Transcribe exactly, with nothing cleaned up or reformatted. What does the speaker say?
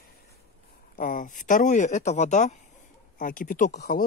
Второе — это вода, кипяток и холодный.